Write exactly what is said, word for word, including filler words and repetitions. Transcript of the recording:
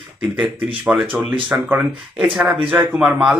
তিনি তেত্রিশ বলে চল্লিশ রান করেন। এছাড়া বিজয় কুমার মাল।